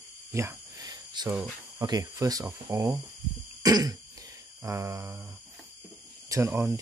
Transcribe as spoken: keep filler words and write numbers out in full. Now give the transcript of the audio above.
Yeah, so okay, first of all, uh, turn on.